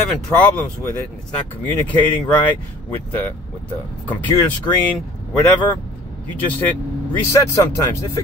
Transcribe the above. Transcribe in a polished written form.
Having problems with it and it's not communicating right with the computer screen, whatever, you just hit reset sometimes. It